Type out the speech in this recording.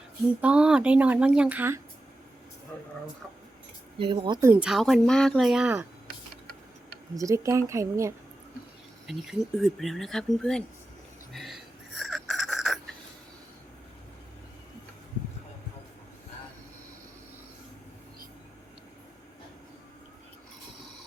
ลุงต้อได้นอนบ้างยังคะ อยากจะบอกว่าตื่นเช้ากันมากเลยอะ หนูจะได้แกล้งใครบ้างเนี่ย อันนี้ขึ้นอืดไปแล้วนะคะเพื่อนๆ